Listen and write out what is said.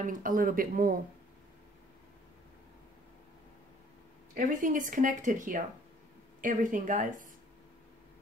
A little bit more. Everything is connected here. Everything, guys.